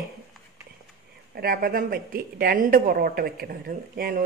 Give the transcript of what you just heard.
ഒരബദ്ധം പറ്റി 2 പൊറോട്ട വെക്കണമായിരുന്നു. ഞാൻ.